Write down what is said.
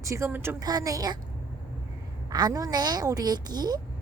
지금은 좀 편해요? 안 우네, 우리 애기?